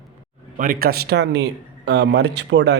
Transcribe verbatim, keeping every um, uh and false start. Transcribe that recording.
వారి కష్టాన్ని మర్చిపోవడానికి.